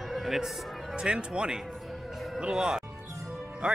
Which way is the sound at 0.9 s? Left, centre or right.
Centre.